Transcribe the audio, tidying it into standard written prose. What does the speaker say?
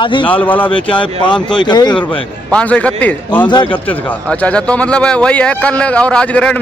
लाल वाला बेचा है 531 रुपए का। 531? 531 का। अच्छा, तो मतलब वही है, कल और आज के रेट।